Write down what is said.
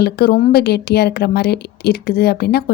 உங்களுக்கு ரொம்ப கெட்டியாக இருக்கிற மாதிரி இருக்குது அப்படின்னா.